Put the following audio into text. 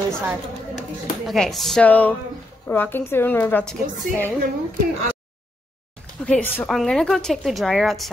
Really sad. Okay, so we're walking through and we're about to get the thing. Okay, so I'm gonna go take the dryer outside.